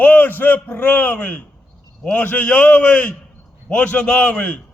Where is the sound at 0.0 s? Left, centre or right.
Left.